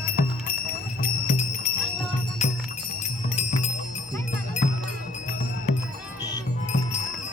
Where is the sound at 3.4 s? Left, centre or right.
Left.